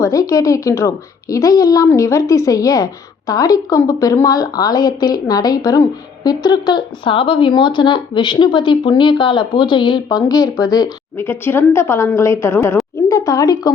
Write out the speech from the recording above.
கேட்டிருக்கின்றோம். இதையெல்லாம் நிவர்த்தி செய்ய தாடிக்கொம்பு பெருமாள் ஆலயத்தில் நடைபெறும் பித்ருக்கள் சாப விமோசன விஷ்ணுபதி புண்ணியகால பூஜையில் பங்கேற்பது மிகச்சிறந்த பலன்களை தரும். இந்த தாடிக்கொம்பு.